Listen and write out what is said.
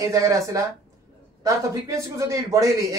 ଏ ଜାଗାରେ ଆସିଲା। ତାର ଅର୍ଥ ଫ୍ରିକ୍ୱେନ୍ସିକୁ ଯଦି ବଢେଇଲି।